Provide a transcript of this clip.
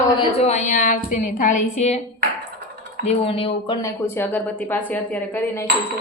હવે જો અહીંયા આરતીની થાળી છે, દીવો ને એવું કરી નાખ્યું છે, અગરબત્તી પાસે અત્યારે કરી નાખી છે.